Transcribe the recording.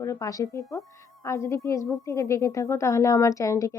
করে পাশে থেকো। আর যদি ফেসবুক থেকে দেখে থাকো তাহলে আমার চ্যানেলটিকে।